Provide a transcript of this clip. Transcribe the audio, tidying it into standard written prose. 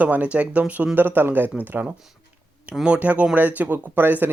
मानेच्या एकदम सुंदर तलंग आहेत मित्रांनो. मोठ्या कोंबड्याची प्राईस.